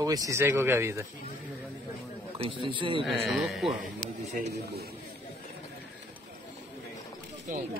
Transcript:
Questi Seiko che avete? Questi Seiko sono qua, ma di Seiko buoni.